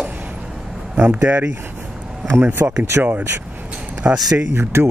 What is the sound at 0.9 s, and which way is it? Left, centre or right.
Speech, right.